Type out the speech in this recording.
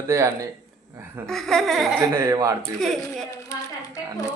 అదే అన్ని చిన్న చిన్న ఏం ఆడిపి. మాకంటే.